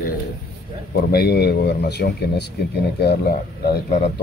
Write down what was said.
Por medio de Gobernación, quien es quien tiene que dar la declaratoria.